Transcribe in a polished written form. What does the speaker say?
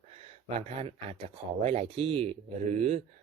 บางท่านอาจจะขอไว้หลายที่หรือ